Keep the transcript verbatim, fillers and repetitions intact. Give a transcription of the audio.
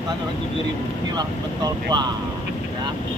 Standar tujuh ribu. Inilah pentol kuah ya.